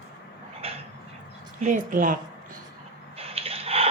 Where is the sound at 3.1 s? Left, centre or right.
Right.